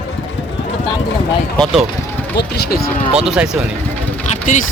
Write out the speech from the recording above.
দাম দিলাম ভাই। কত? 32 কেজি। কত চাইছে উনি? 38।